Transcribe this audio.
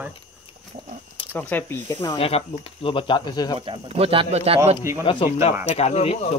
ต้องใส่ปีจักหน่อย นะครับ รสบ่จัดซื่อๆ ครับ บ่จัด บ่จัด บ่ พริกมัน แล้วสมแล้ว รายการนี้ส